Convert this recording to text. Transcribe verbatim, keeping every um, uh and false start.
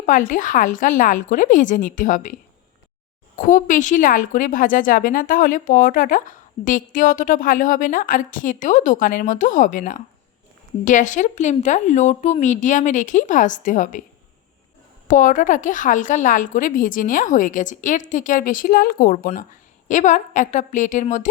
পাল্টে হালকা লাল করে ভেজে নিতে হবে। খুব বেশি লাল করে ভাজা যাবে না, তাহলে পরোটাটা দেখতে অতটা ভালো হবে না আর খেতেও দোকানের মতো হবে না। গ্যাসের ফ্লেমটা লো টু মিডিয়ামে রেখেই ভাজতে হবে। পরোটাটাকে হালকা লাল করে ভেজে নেওয়া হয়ে গেছে, এর থেকে আর বেশি লাল করব না। এবার একটা প্লেটের মধ্যে।